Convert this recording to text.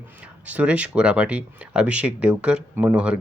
Suresh Korapati, Abhishek Devkar, Manohar.